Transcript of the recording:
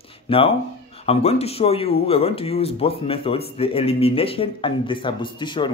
Now, I'm going to show you, we're going to use both methods, the elimination and the substitution.